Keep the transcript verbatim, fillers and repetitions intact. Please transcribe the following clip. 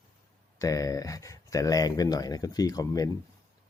แต่แต่แรงไปหน่อยนะคุณพี่คอมเมนต์